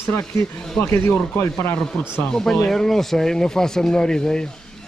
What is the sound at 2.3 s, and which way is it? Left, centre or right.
A man's voice, centre.